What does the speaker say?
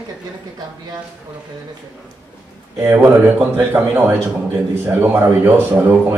Que tienes que cambiar o lo que debes seguir. Bueno, yo encontré el camino hecho, como quien dice, algo maravilloso, algo con